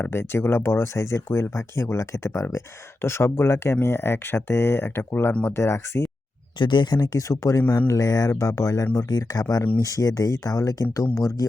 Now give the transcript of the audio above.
পারবে, যেগুলা বড় সাইজের কোয়েল পাখি এগুলা খেতে পারবে। তো সবগুলাকে আমি একসাথে একটা কুলার মধ্যে রাখছি। যদি এখানে কিছু পরিমাণ লেয়ার বা ব্রয়লার মুরগির খাবার মিশিয়ে দেই তাহলে কিন্তু মুরগি।